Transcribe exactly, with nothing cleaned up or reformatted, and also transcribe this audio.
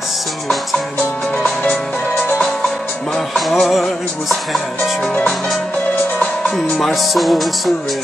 So tender. My heart was captured, my soul surrendered.